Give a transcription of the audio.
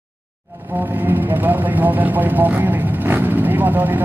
Sony, Birthday Golden Boy Family. Lima Doni.